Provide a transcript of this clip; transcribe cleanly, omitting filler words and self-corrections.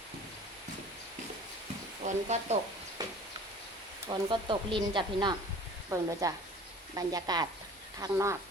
ฝนก็ตก ฝนก็ตกรินจ้ะพี่น้อง เบิ่งดูจ้ะ บรรยากาศข้างนอก